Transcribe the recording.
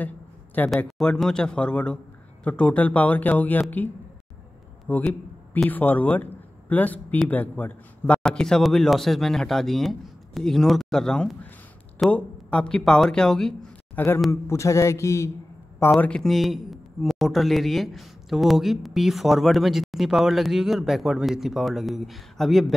है, चाहे बैकवर्ड में हो चाहे फॉरवर्ड हो। तो टोटल पावर क्या होगी आपकी, होगी P forward plus P backward. बाकी सब अभी लॉसेज मैंने हटा दिए हैं, इग्नोर कर रहा हूँ। तो आपकी पावर क्या होगी, अगर पूछा जाए कि पावर कितनी मोटर ले रही है, तो वो होगी पी फॉरवर्ड में जितनी पावर लग रही होगी और बैकवर्ड में जितनी पावर लग रही होगी। अब ये।